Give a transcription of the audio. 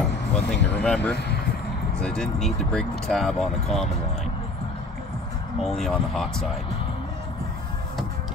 One thing to remember is I didn't need to break the tab on the common line, only on the hot side.